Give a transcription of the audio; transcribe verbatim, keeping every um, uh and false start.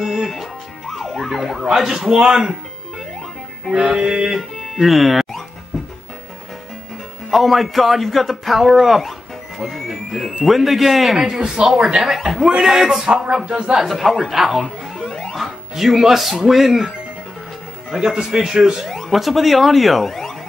You're doing it wrong. I just won! We. Yeah. Oh my god, you've got the power up! What did it do? Win the game! It made you slower, damn it! Win it! What kind of a power up does that? It's a power down. You must win! I got the speed shoes. What's up with the audio?